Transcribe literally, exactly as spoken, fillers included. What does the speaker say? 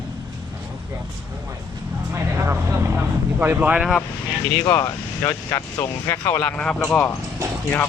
นะครับ นี่ก็เรียบร้อยนะครับ ทีนี้ก็เดี๋ยวจัดส่งแพ็คเข้ารังนะครับ แล้วก็นี่นะครับ